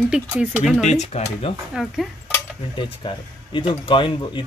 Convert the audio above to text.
Antique piece ಇದು ನೋಡಿ. Vintage car ಇದು. ವಿಂಟೇಜ್ ಕಾರ್ ಇದು. ಕಾಯಿನ್.